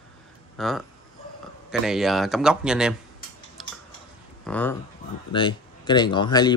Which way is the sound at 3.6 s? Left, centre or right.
Centre.